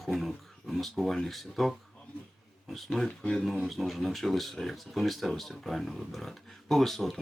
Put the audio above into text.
Рахунок маскувальних сіток. Ось, ну, відповідно, знову ж навчилися, як це по місцевості правильно вибирати, по висотам.